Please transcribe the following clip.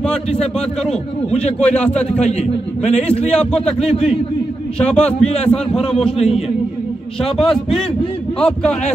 Party से बात करूं, मुझे कोई रास्ता दिखाइए। मैंने इसलिए आपको तकलीफ दी। शाहबाज पीर एहसान फरामोश नहीं है। शाहबाज पीर आपका।